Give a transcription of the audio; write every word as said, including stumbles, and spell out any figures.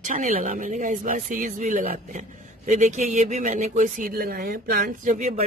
अच्छा नहीं लगा, मैंने कहा इस बार सीड्स भी लगाते हैं। तो देखिए ये भी मैंने कोई सीड लगाए हैं प्लांट्स। जब ये बड़े।